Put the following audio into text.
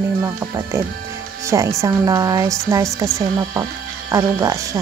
Mga kapatid. Siya isang nurse. Nurse kasi mapag-aruga siya.